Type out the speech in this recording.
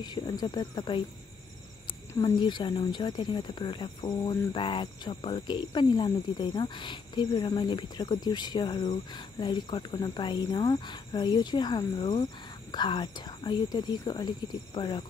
जब तपाईँ मन्दिर जानुहुन्छ, त्यहाँनिर तपाईँहरूलाई फोन, ब्याग, चप्पल केही पनि लानु दिँदैन। त्यही भएर मैले भित्रको दृश्यहरूलाई रेकर्ड गर्न पाइनँ। र यो चाहिँ हाम्रो घाट, यो त्यहाँदेखिको अलिकति पर।